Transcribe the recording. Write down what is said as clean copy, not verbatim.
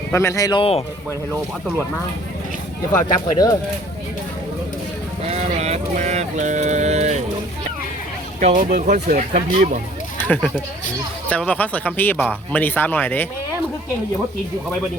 มันแมนไฮโล บนไฮโลเอาตำรวจมาอย่าฝ่าจับข่อยเด้อ น่ารักมากเลยเจ้ามาเบิ่งคอนเสิร์ตคัมภีร์บ่ แต่มาบอกคอนเสิร์ตคัมพี่บ่มันอีสาวหน่อยเด้ แม่มันคือเก่งเหยียบเขาตีนกูเข้าไปบนนี้